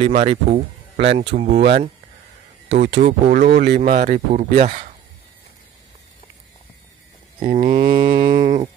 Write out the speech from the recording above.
5.000, plan jumboan Rp75.000. Ini.